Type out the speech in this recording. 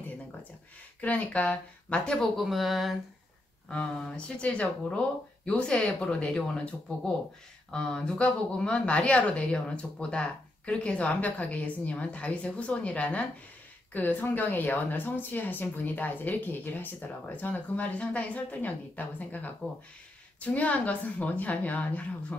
되는 거죠. 그러니까 마태복음은 실질적으로 요셉으로 내려오는 족보고 누가복음은 마리아로 내려오는 족보다. 그렇게 해서 완벽하게 예수님은 다윗의 후손이라는 그 성경의 예언을 성취하신 분이다. 이제 이렇게 얘기를 하시더라고요. 저는 그 말이 상당히 설득력이 있다고 생각하고, 중요한 것은 뭐냐면 여러분,